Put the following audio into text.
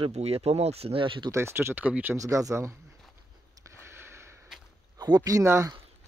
Potrzebuje pomocy. No ja się tutaj z Czeczetkowiczem zgadzam. Chłopina.